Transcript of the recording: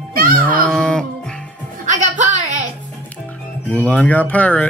No. I got pirate. Mulan got pirate.